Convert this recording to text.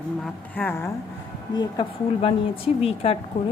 মাথা দিয়ে একটা ফুল বানিয়েছি ভি কাট করে।